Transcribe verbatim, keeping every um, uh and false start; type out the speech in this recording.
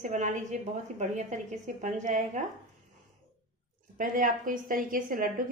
से बना लीजिए, बहुत ही बढ़िया तरीके से बन जाएगा। तो पहले आपको इस तरीके से लड्डू।